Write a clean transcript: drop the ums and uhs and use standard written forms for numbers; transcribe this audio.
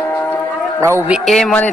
ଆଉ ଏ ମାନେ।